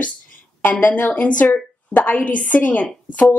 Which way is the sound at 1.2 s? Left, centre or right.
Left.